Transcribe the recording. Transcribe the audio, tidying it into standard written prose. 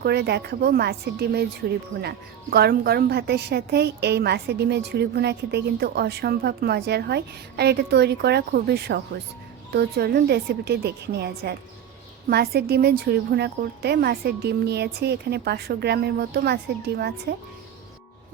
করে দেখাবো মাছের ডিমের ঝুরি ভুনা। গরম গরম ভাতের সাথেই এই মাছের ডিমের ঝুরি ভুনা খেতে কিন্তু অসম্ভব মজার হয়, আর এটা তৈরি করা খুবই সহজ। তো চলুন রেসিপিটি দেখে নেওয়া যাক। মাছের ডিমের ঝুরি ভুনা করতে মাছের ডিম নিয়েছি, এখানে 500 গ্রামের মতো মাছের ডিম আছে।